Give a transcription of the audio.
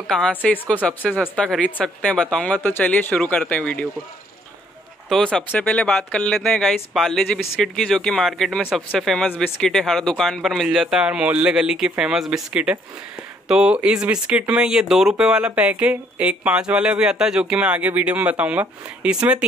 कहाँ से इसको सबसे सस्ता खरीद सकते हैं बताऊंगा। तो चलिए शुरू करते हैं वीडियो को। तो सबसे पहले बात कर लेते हैं गाइस पार्ले जी बिस्किट की, जो कि मार्केट में सबसे फेमस बिस्किट है, हर दुकान पर मिल जाता है, हर मोहल्ले गली की फेमस बिस्किट है। तो इस बिस्किट में ये 2 रुपये वाला पैक है, एक 5 वाला भी आता है जो कि मैं आगे वीडियो में बताऊंगा। इसमें